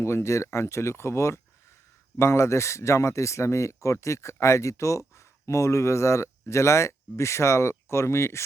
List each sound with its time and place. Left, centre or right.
0.0 s speech: left